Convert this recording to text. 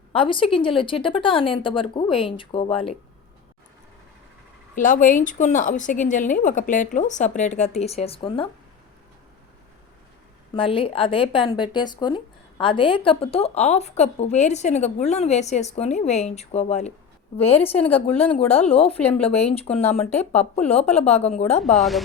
అవిసె గింజలు చిటపట అనేంత వరకు వేయించుకోవాలి. ఇలా వేయించుకున్న అవిసె గింజల్ని ఒక ప్లేట్లో సపరేట్గా తీసేసుకుందాం. మళ్ళీ అదే ప్యాన్ పెట్టేసుకొని అదే కప్పుతో హాఫ్ కప్పు వేరుశనగ గుళ్ళను వేసేసుకొని వేయించుకోవాలి. వేరుశనగ గుళ్ళను కూడా లో ఫ్లేమ్లో వేయించుకున్నామంటే పప్పు లోపల భాగం కూడా బాగా